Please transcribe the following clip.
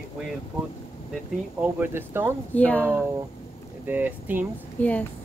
We'll put the tea over the stone, so the steams. Yes.